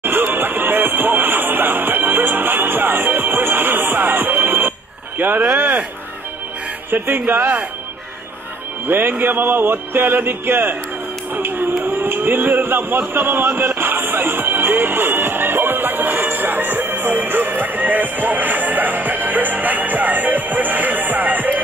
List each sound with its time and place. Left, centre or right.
0.0 s music: right
5.2 s speech: right
6.9 s speech: right
8.8 s speech: right
11.3 s a sound: right